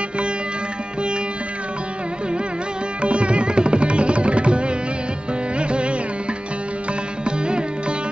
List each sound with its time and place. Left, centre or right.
3.0 s music: right
7.2 s music: right